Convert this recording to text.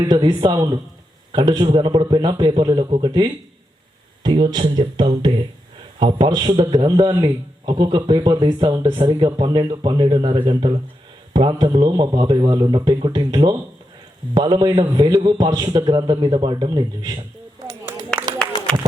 ఇటు తీస్తూ ఉండు, కంటి చూపు కనపడిపోయినా పేపర్లు ఒక్కొక్కటి తీయొచ్చు అని చెప్తా ఉంటే ఆ పరిశుద్ధ గ్రంథాన్ని ఒక్కొక్క పేపర్ తీస్తూ ఉంటే సరిగ్గా 12, 12:30 గంటల ప్రాంతంలో మా బాబాయ్ వాళ్ళు ఉన్న పెంకుటింట్లో బలమైన వెలుగు పరిశుద్ధ గ్రంథం మీద పడడం నేను చూశాను.